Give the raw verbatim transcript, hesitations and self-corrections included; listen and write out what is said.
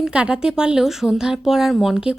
কাটাতে পারলেও সন্ধ্যার পর আর মনকে।